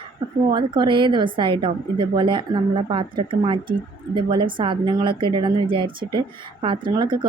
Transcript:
അപ്പോൾ അത് കുറേ ദിവസമായിട്ടോ ഇതുപോലെ നമ്മളെ പാത്രമൊക്കെ മാറ്റി ഇതുപോലെ സാധനങ്ങളൊക്കെ ഇടണമെന്ന് വിചാരിച്ചിട്ട് പാത്രങ്ങളൊക്കെ.